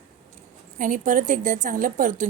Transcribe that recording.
आणि परत एकदा चांगलं परतून.